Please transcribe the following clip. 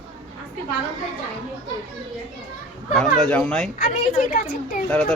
আজকে বারান্দায় যাইনি তো। বারান্দায় যাও নাই? আমি এই যে গাছেরটা। তাড়াতাড়ি।